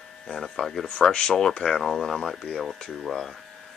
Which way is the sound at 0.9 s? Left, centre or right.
Left.